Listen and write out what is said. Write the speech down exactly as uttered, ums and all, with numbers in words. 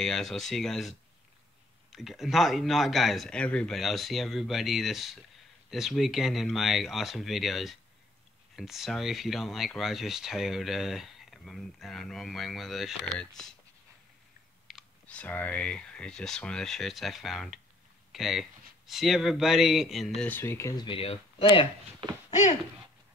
Guys, I'll see you guys. Not, not guys, everybody. I'll see everybody this, this weekend in my awesome videos. And sorry if you don't like Rogers Toyota. I'm, I don't know I'm wearing one of those shirts. Sorry, it's just one of the shirts I found. Okay, see everybody in this weekend's video. Leah, Leah.